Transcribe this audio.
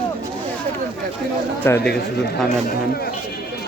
চারিদিকে শুধু ধান আর ধান।